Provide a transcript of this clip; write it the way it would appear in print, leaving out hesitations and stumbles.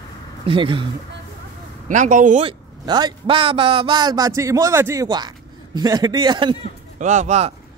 Năm quả ủi. Đấy, ba bà chị, mỗi bà chị quả. Đi ăn. Vâng vâng.